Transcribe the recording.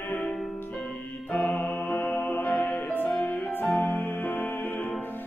鍛えつつ。